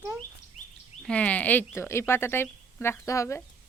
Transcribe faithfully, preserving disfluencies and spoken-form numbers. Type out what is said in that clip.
হ্যাঁ, এই তো, এই পাতাটাই রাখতে হবে।